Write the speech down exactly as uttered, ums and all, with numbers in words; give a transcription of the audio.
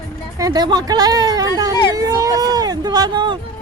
എന്റെ മക്കളെ, അയ്യോ, എന്തുവാന്നോ.